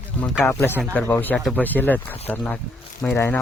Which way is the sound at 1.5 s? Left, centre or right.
Left.